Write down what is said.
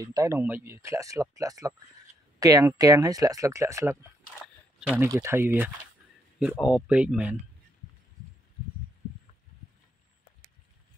តែក្នុងមិនវាធ្លាក់ស្លឹកធ្លាក់ស្លឹក កាំងកាំងហើយធ្លាក់ស្លឹកធ្លាក់ស្លឹក។ ចុះនេះគេថៃវាល្អពេកមែន។